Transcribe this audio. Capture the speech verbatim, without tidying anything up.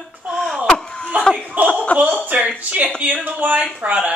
Paul Michael Walter, champion of the wine product.